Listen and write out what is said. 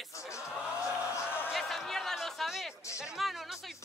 Y esa mierda lo sabés, hermano, no soy.